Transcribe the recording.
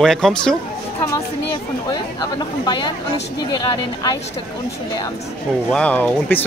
Woher kommst du? Ich komme aus der Nähe von Ulm, aber noch in Bayern und ich studiere gerade in Eichstätt Grundschullehramt. Oh wow, und bist du